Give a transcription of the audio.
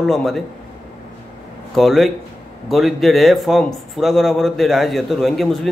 Luwar mazé. Koloi golir dere form fura gora foredde ere añí zehetu Rohingya Muslim.